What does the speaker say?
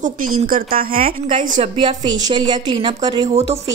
को क्लीन करता है। एंड गाइस जब भी आप फेशियल या क्लीन अप कर रहे हो तो